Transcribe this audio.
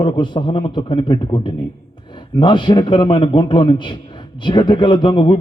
కొరకు సహనముతో కనిపెట్టుకుంటుని. నాశనకరమైన గుంట్లో నుంచి జిగటగల దొంగ.